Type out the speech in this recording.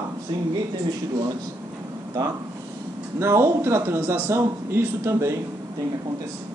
Sem ninguém ter mexido antes, tá? Na outra transação, isso também tem que acontecer.